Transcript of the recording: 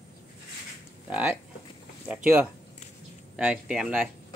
Đấy, đẹp chưa? Đây, tem đây.